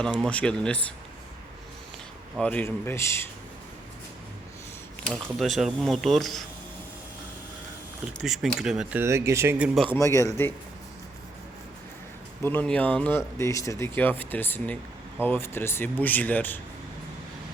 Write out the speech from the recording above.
Kanalıma hoş geldiniz. R25. Arkadaşlar, bu motor 43.000 kilometrede, geçen gün bakıma geldi. Bunun yağını değiştirdik. Yağ filtresini, hava filtresi, bujiler.